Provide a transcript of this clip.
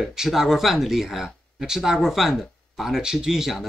吃大锅饭的厉害啊！那吃大锅饭的把那吃军饷的。